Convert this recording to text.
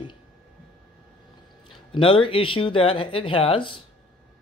Another issue that it has